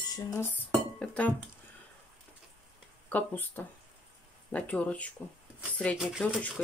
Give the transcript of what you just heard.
У нас это капуста на терочку, среднюю терочку.